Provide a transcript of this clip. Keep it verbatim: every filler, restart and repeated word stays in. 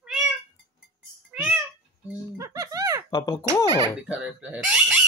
पापा को। दिखा रहा है इसका हेयर।